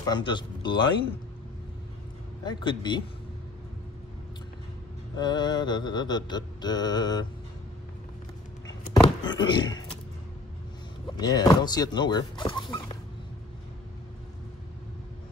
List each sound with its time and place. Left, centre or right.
0.0 s mantra: centre
2.4 s mantra: centre
5.2 s mantra: centre
9.3 s mantra: centre
11.1 s mantra: centre